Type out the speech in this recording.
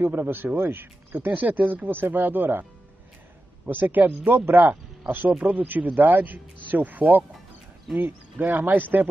Para você hoje, que eu tenho certeza que você vai adorar. Você quer dobrar a sua produtividade, seu foco e ganhar mais tempo.